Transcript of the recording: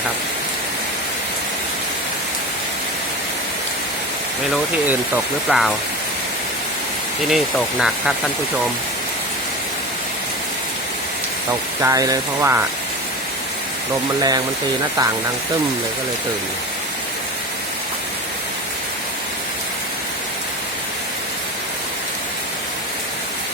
ครับ ไม่รู้ที่อื่นตกหรือเปล่า ที่นี่ตกหนักครับท่านผู้ชม ตกใจเลยเพราะว่า ลมมันแรงมันตีหน้าต่างดังตึ้มเลยก็เลยตื่น